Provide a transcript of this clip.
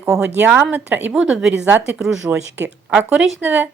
Діаметра і буду вирізати кружочки, а коричневе.